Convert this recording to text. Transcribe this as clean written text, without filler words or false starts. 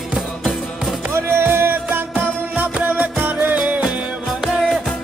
ওরে জানতাম না প্রেম কারে বলে।